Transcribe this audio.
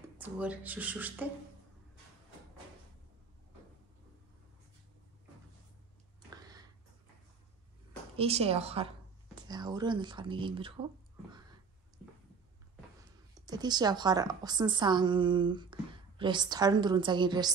Зүгээр шүршүртэй. Ийшээ явахаар за өрөө нь болохоор нэг иймэрхүү. За, тийшээ явахаар усан сан рест 24 цагийн.